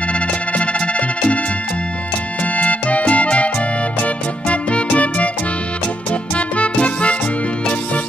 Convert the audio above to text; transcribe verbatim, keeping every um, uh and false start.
(no speech)